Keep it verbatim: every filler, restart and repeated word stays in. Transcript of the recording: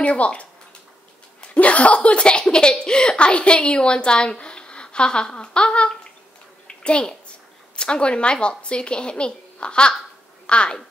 In your vault. No, dang it. I hit you one time. Ha ha ha ha ha. Dang it. I'm going to my vault so you can't hit me. Ha ha. I.